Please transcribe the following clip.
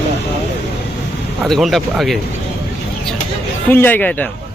আধ ঘন্টা আগে। আচ্ছা, কোন জায়গা এটা?